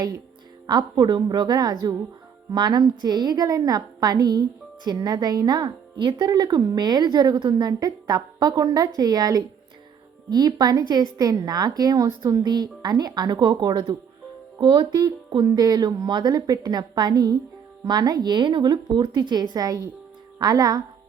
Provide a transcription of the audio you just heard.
అప్పుడు మృగరాజు, మనం చేయగలిగిన పని చిన్నదైనా ఇతరులకు మేలు జరుగుతుందంటే తప్పకుండా చేయాలి. ఈ పని చేస్తే నాకేం వస్తుంది అని అనుకోకూడదు. కోతి కుందేలు మొదలుపెట్టిన పని మన ఏనుగులు పూర్తి చేశాయి. అలా.